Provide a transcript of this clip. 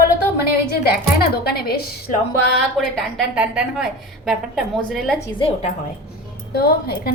বলো তো, মানে ওই যে দেখায় না দোকানে বেশ লম্বা করে টান টান টান টান হয় ব্যাপারটা, মোজরেলা চিজে ওটা হয়। তো এখানে।